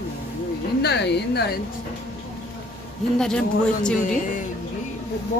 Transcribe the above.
옛날엔 옛날에는 뭐 했지 우리? 우리 뭐.